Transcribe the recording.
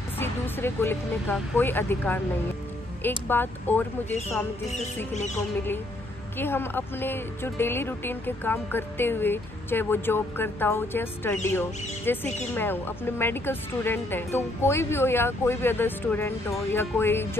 किसी दूसरे को लिखने का कोई अधिकार नहीं है। एक बात और मुझे स्वामी जी से सीखने को मिली कि हम अपने जो डेली रूटीन के काम करते हुए, चाहे वो जॉब करता हो चाहे स्टडी हो, जैसे कि मैं हूँ अपने मेडिकल स्टूडेंट है, तो कोई भी हो या कोई भी अदर स्टूडेंट हो या कोई।